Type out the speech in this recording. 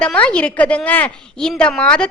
இருக்குதுங்க. இந்த மாத.